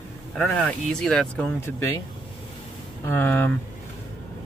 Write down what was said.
I don't know how easy that's going to be.